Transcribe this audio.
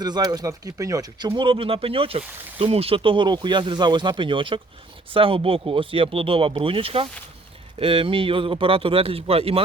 Зрізаю ось на такий пеньочок. Чому роблю на пеньочок? Тому що того року я зрізав ось на пеньочок. З цього боку ось є плодова брунючка. Мій оператор вряд ли і.